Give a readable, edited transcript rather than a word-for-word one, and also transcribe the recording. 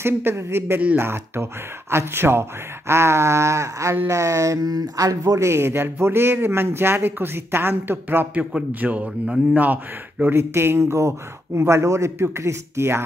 Sempre ribellato a ciò, al volere mangiare così tanto proprio quel giorno. No, lo ritengo un valore più cristiano.